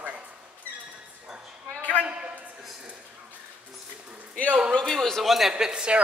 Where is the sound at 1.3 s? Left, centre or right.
Right.